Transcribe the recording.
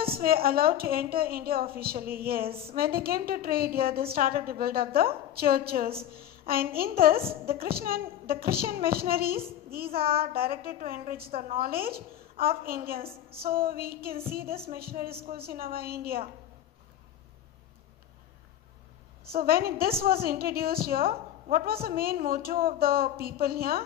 Were allowed to enter India officially, yes. When they came to trade here, they started to build up the churches. And in this, the Christian missionaries, these are directed to enrich the knowledge of Indians. So we can see this missionary schools in our India. So when this was introduced here, what was the main motto of the people here?